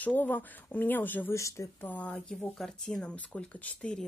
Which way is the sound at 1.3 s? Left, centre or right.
Left.